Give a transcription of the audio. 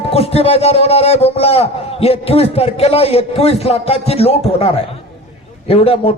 कुस्ती मैदान होणार आहे भुमला. 21 तारखेला 21 लाखाची लूट होणार आहे. एवढ्या मोठ्या.